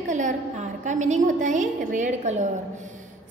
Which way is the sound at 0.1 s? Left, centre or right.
Right.